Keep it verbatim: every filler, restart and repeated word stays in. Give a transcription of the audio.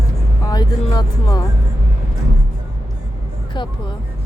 Aydınlatma. Kapı.